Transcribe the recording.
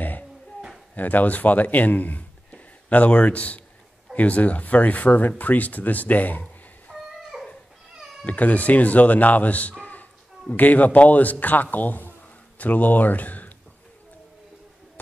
That was Father N. In other words, he was a very fervent priest to this day, because it seems as though the novice gave up all his cockle to the Lord.